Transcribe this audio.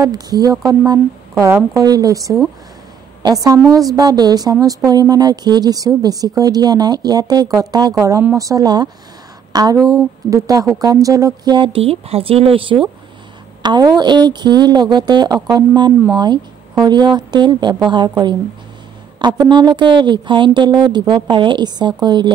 ঘি অকণমান গৰম কৰি লৈছোঁ। এচামুচ বা ডেৰ চামুচ পৰিমাণৰ ঘি দিছোঁ, বেছিকৈ দিয়া নাই। ইয়াতে গোটা গৰম মছলা আৰু দুটা শুকান জলকীয়া দি ভাজি লৈছোঁ। আৰু এই ঘিৰ লগতে অকণমান মই সৰিয়হ তেল ব্যৱহাৰ কৰিম। আপোনালোকে ৰিফাইন তেলো দিব পাৰে ইচ্ছা কৰিলে।